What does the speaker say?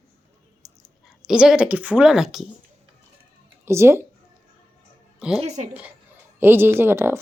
এই জায়গাটা কি ফুলা নাকি? এই যে, হ্যাঁ, এই যে এই জায়গাটা।